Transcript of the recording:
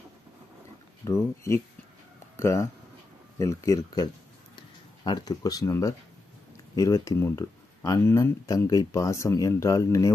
ரு இக் க எல் கிறுக்கல். அடுத்து கொஸ்டின் நம்பர் 23. அண்ணன் தங்கை பாசம் என்றால் நினைவு.